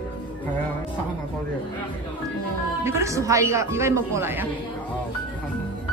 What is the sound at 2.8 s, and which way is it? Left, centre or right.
A man's voice, centre.